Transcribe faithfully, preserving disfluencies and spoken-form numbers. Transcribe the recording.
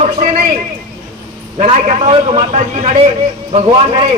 બક્ષે નહીં. ઘણા કહેતા હોય કે માતાજી નડે, ભગવાન નડે.